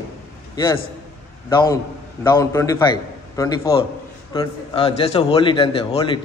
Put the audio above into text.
Yes, down, down, 25, 24, 20, just hold it అంతే, hold it.